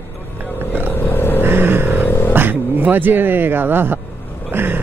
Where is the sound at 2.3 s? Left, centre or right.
Right.